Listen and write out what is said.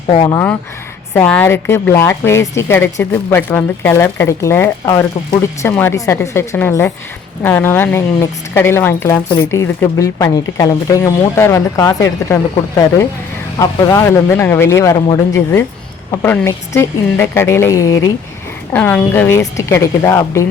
போனால் சாருக்கு பிளாக் வேஷ்டி கிடச்சிது. பட் வந்து கலர் கிடைக்கல. அவருக்கு பிடிச்ச மாதிரி சாட்டிஸ்ஃபேக்ஷனும் இல்லை. அதனால் நாங்கள் நெக்ஸ்ட் கடையில் வாங்கிக்கலாம்னு சொல்லிட்டு இதுக்கு பில் பண்ணிவிட்டு கிளம்பிட்டோம். எங்கள் மூத்தார் வந்து காசு எடுத்துகிட்டு வந்து கொடுத்தாரு. அப்போ தான் அதுலேருந்து நாங்கள் வெளியே வர முடிஞ்சுது. அப்புறம் நெக்ஸ்ட்டு இந்த கடையில் ஏறி அங்கே வேஷ்டி கிடைக்குதா அப்படின்னு.